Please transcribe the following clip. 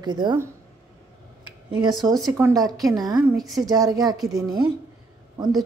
ಇದು ಈಗ ಸೋಸಿಕೊಂಡ ಅಕ್ಕಿನ ಮಿಕ್ಸಿ ಜಾರಿಗೆ ಹಾಕಿದ್ದೀನಿ. ಒಂದು.